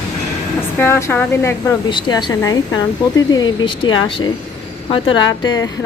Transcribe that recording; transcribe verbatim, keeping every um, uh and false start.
আজকে সারাদিন একবারও বৃষ্টি আসে নাই, কারণ প্রতিদিনই বৃষ্টি আসে, হয়তো রাতে।